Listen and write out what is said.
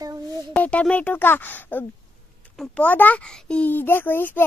ये टमाटो का पौधा, देखो इस पे।